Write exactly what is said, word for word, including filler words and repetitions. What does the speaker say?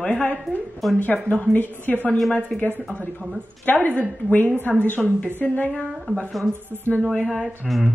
Neuheiten. Und ich habe noch nichts hiervon jemals gegessen, außer die Pommes. Ich glaube, diese Wings haben sie schon ein bisschen länger, aber für uns ist es eine Neuheit. Mhm.